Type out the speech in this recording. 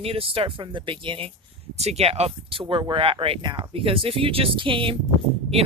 Need to start from the beginning to get up to where we're at right now. Because if you just came, you